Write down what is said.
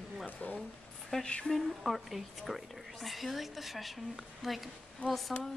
Level. Freshmen or 8th graders? I feel like the freshmen, like, well, some of